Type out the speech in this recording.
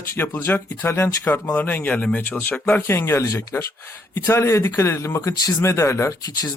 Yapılacak İtalyan çıkartmalarını engellemeye çalışacaklar ki engelleyecekler. İtalya'ya dikkat edelim. Bakın çizme derler ki çizme.